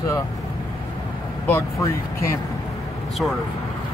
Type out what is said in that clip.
Bug-free camping, sort of.